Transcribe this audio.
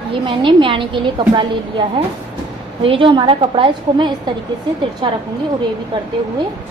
ये मैंने म्यानी के लिए कपड़ा ले लिया है। तो ये जो हमारा कपड़ा है इसको मैं इस तरीके से तिरछा रखूंगी उरेबी करते हुए।